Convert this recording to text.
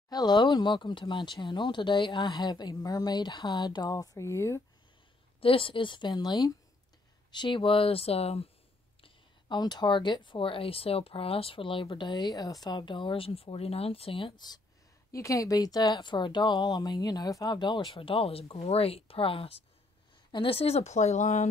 Hello and welcome to my channel. Today I have a Mermaid High doll for you. This is Finley. She was on Target for a sale price for Labor Day of $5.49. You can't beat that for a doll. I mean, you know, $5 for a doll is a great price. And this is a playline.